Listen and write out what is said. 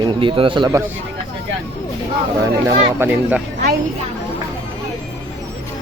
Dito na sa labas. Marami na mga paninda. Ay.